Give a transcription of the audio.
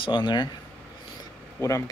On there. What I'm